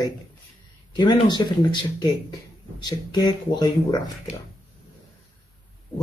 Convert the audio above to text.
كمان هو شايفك انك شكاك، شكاك وغيور على فكرة.